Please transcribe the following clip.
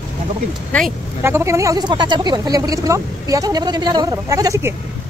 ନାଇଁ, ରାଗ ପକେଇବନି, ଆଉ ଖଟା ଆଚାର ପକେଇବନି, ଖାଲି ଲେମ୍ବୁ ଟିକେ ଚିପୁଡ଼ିବ, ପିଆଜ, ଧନିଆ ପତ୍ର ଯେମିତି ଯାହା ଦବ। ରାଗ ଟିକେ।